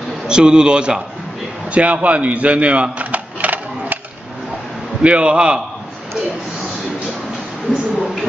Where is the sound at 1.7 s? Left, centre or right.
Right.